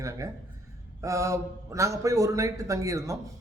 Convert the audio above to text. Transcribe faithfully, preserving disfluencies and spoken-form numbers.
நாங்கள் நாங்கள் போய் ஒரு நைட்டு தங்கியிருந்தோம்.